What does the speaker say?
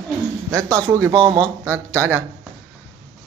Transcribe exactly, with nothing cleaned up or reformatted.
来，大叔给帮帮忙，咱斩斩。